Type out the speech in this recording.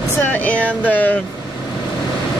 And the